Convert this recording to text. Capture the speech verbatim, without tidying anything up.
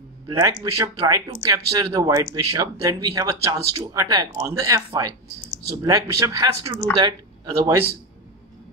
Black bishop try to capture the white bishop, then we have a chance to attack on the f five. So black bishop has to do that, otherwise